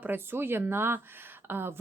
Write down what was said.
Працює на